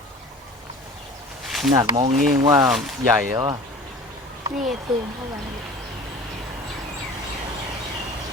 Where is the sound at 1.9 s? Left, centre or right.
Right.